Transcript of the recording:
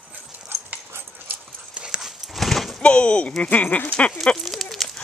Whoa!